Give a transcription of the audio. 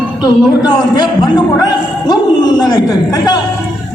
నూరుతా ఉంటే బండు కూడా నున్నగా అవుతుంది కదా.